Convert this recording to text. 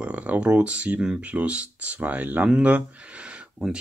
War auch rot, 7 plus 2 Lambda. Und